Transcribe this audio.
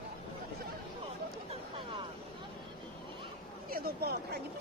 一点都不好看，你不。